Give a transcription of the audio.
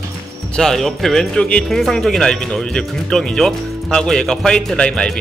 자, 옆에 왼쪽이 통상적인 알비노, 이제 금덩이죠. 하고 얘가 white line.